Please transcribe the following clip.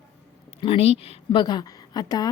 आणि बघा आता.